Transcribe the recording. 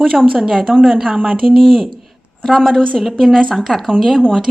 ผู้ชมส่วนใหญ่ต้องเดินทางมาที่นี่ เรามาดูศิลปินในสังกัดของเย่หัวที่